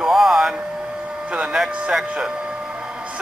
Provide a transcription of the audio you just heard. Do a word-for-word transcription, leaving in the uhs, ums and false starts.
On to the next section.